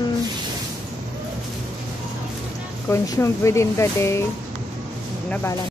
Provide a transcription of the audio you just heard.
Consumed within the day. Na bala.